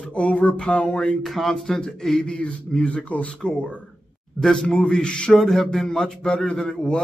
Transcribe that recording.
Overpowering, constant 80s musical score. This movie should have been much better than it was.